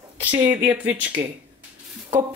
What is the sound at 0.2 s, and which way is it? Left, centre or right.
Speech, centre.